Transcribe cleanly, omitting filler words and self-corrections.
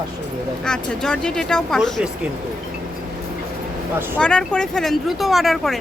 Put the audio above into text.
আচ্ছা, জর্জেট এটাও 500। কিন্তু অর্ডার করে ফেলেন, দ্রুত অর্ডার করেন।